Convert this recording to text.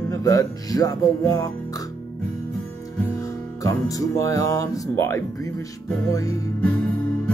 The Jabberwock. Come to my arms, my beamish boy.